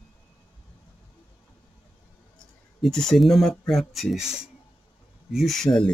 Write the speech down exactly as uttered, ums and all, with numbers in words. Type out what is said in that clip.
It is a normal practice, usually.